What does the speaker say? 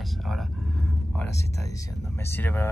Ahora sí está diciendo, me sirve para